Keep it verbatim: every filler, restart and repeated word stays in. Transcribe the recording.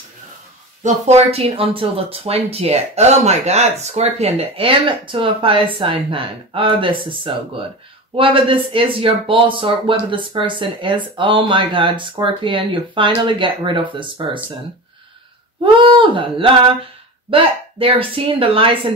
The fourteenth until the twentieth. Oh my God, Scorpion, the end to a fire sign man. Oh, this is so good. Whoever this is, your boss or whoever this person is, oh my God, Scorpion, you finally get rid of this person. Ooh la la. But they're seeing the lies and